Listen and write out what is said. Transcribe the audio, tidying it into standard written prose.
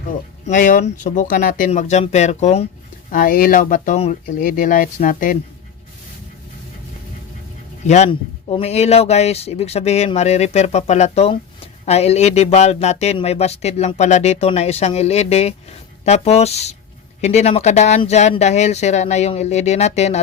So, ngayon, subukan natin mag-jumper kung ilaw ba tong LED lights natin. Yan, umiilaw guys, ibig sabihin marirepair pa pala tong LED bulb natin. May busted lang pala dito na isang LED. Tapos hindi na makadaan dyan dahil sira na yung LED natin.